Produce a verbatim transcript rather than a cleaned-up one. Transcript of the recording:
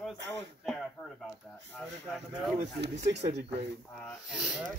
I wasn't there. I've heard about that. Uh, He went through the six hundred grade. Uh, and